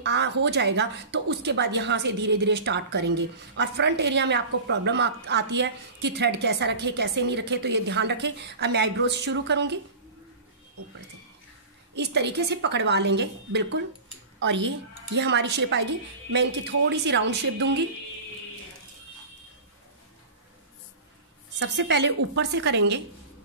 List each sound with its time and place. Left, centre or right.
0.0 s a woman's voice: right
11.9 s a woman's voice: right
21.5 s a woman's voice: right